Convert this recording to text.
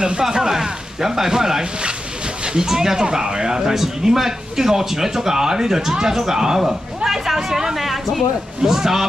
200块来，200块来。伊真正足𠢕的啊，但是你莫结果像咧足𠢕啊，你就真正足𠢕啊无？ 500找钱了没啊？ 3。